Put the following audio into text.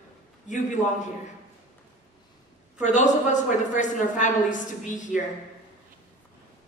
You belong here. For those of us who are the first in our families to be here,